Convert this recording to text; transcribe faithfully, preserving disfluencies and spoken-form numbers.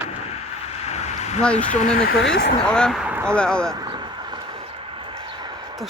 Знаю, що вони не корисні, але, але, але. Та.